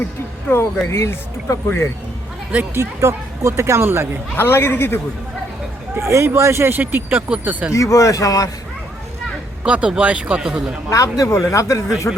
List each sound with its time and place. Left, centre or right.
0.9 s speech: left
2.7 s speech: right
4.4 s speech: left
5.9 s speech: right; by 7.7 s centre
7.7 s speech: left
9.6 s speech: centre
10.8 s speech: left